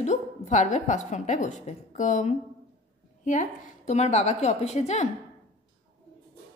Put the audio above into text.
শুধু ভার্বের ফার্স্ট ফর্মটাই বসবে। Come here. তোমার বাবা কি অফিসে যান?